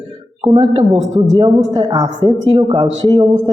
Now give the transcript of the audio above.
কোনো একটা বস্তু যে অবস্থায় আছে চিরকাল সেই অবস্থায়।